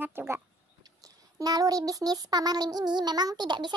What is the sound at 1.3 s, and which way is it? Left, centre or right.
Child singing, right.